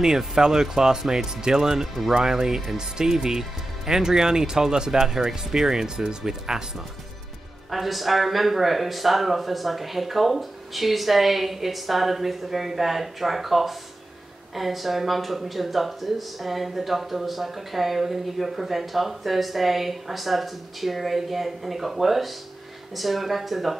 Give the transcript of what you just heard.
Of fellow classmates Dylan, Riley and Stevie, Andriani told us about her experiences with asthma. I remember it started off as like a head cold. Tuesday, it started with a very bad dry cough. And so Mum took me to the doctors, and the doctor was like, okay, we're going to give you a preventer. Thursday, I started to deteriorate again and it got worse. And so I went back to the doctor.